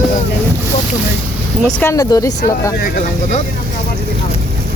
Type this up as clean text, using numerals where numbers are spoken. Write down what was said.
মুস্কানটা ধরিস লতা। গেলাম।